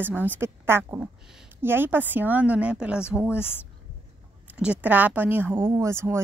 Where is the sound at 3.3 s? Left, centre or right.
Left.